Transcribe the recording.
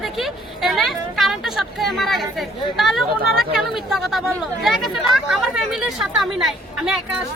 দেখি এনে কারেন্টে শর্ট খেয়ে মারা গেছে। তাহলে ওনারা কেন মিথ্যা কথা বললো? দেখা গেছে না, আমার ফ্যামিলির সাথে আমি নাই, আমি একা।